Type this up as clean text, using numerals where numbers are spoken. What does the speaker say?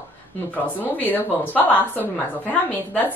No próximo vídeo vamos falar sobre mais uma ferramenta da